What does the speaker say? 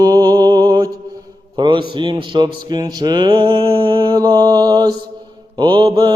Просім, щоб скінчилась.